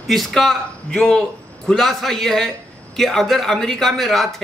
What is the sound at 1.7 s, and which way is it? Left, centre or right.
A man's voice, centre.